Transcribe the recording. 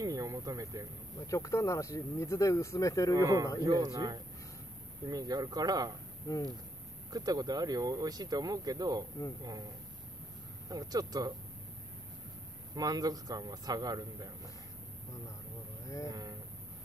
味を求めてんの。まあ、極端な話、水で薄めてるようなイメージ。ようなイメージあるから、食ったことあるよ、美味しいと思うけど、なんかちょっと満足感は下がるんだよね。あ、なるほどね。